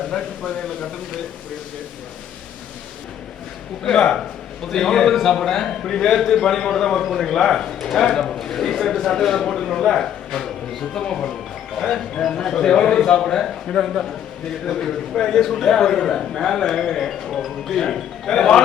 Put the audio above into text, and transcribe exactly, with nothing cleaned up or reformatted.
ரெண்டாயிரத்தி பதினேழுல கட்டுனது இப்படி இருக்கு. மொத்தம் எவ்வளோ பேர் சாப்பாடு? இப்படி வேர்த்து பனியோட தான் ஒர்க் பண்ணுவீங்களா? டிஷர்ட் சட்டை எதாவது போட்டுக்கணும்ல? சுத்தமாக பண்ணுவோம். மொத்தம் எவ்வளோ பேர் சாப்பாடு? இப்ப எங்கே சுட்டு போறீங்க? மேலே இது.